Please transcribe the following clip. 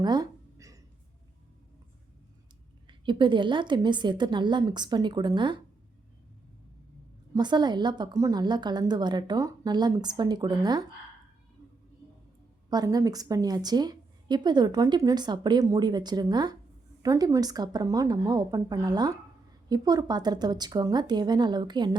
இப்போ இது எல்லாத்தையுமே சேர்த்து நல்லா மிக்ஸ் பண்ணி கொடுங்க. மசாலா எல்லா பக்கமும் நல்லா கலந்து வரட்டும். நல்லா மிக்ஸ் பண்ணி கொடுங்க. பாருங்கள், மிக்ஸ் பண்ணியாச்சு. இப்போ இது ஒரு 20 மினிட்ஸ் அப்படியே மூடி வச்சுருங்க. 20 மினிட்ஸ்க்கு அப்புறமா நம்ம ஓப்பன் பண்ணலாம். இப்போ ஒரு பாத்திரத்தை வச்சுக்கோங்க. தேவையான அளவுக்கு எண்ணெய்.